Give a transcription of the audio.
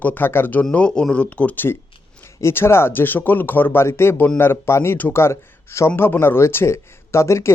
থাকার জন্য অনুরোধ করছি। এছাড়া যে সকল ঘরবাড়িতে বন্যার পানি ঢোকার সম্ভাবনা রয়েছে তাদেরকে।